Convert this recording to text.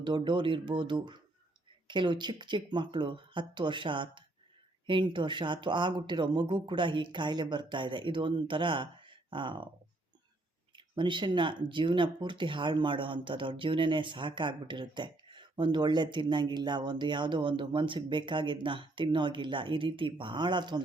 ದೊಡ್ಡೋರು ಇರ್ಬೋದು, ಕೆಲವು ಚಿಕ್ಕ ಚಿಕ್ಕ ಮಕ್ಕಳು 10 ವರ್ಷ, 8 ವರ್ಷ ಅಥವಾ ಆಗುಟ್ಟಿರೋ ಮಗು ಕೂಡ ಈ ಕಾಯಿಲೆ ಬರ್ತಾಯಿದೆ. ಇದು ಒಂಥರ ಮನುಷ್ಯನ ಜೀವನ ಪೂರ್ತಿ ಹಾಳು ಮಾಡೋ ಅಂಥದ್ದು. ಅವ್ರ ಜೀವನನೇ ಸಾಕಾಗ್ಬಿಟ್ಟಿರುತ್ತೆ. ಒಂದು ಒಳ್ಳೆ ತಿನ್ನೋಂಗಿಲ್ಲ, ಒಂದು ಯಾವುದೋ ಒಂದು ಮನ್ಸಿಗೆ ಬೇಕಾಗಿದ್ದನ್ನ ತಿನ್ನೋಗಿಲ್ಲ, ಈ ರೀತಿ ಭಾಳ ತೊಂದರೆ.